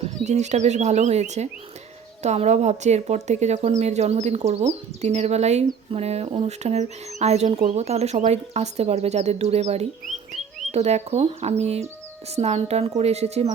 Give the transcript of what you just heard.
জিনিসটা বেশ ভালো হয়েছে। তো আমরাও ভাবছি এরপর থেকে যখন মেয়ের জন্মদিন করব, দিনের বেলায় মানে অনুষ্ঠানের আয়োজন করব, তাহলে সবাই আসতে পারবে যাদের দূরে বাড়ি। তো দেখো আমি স্নান টান করে এসেছি।